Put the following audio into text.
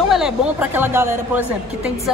Então ele é bom para aquela galera, por exemplo, que tem